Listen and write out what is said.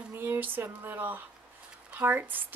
And here's some little heart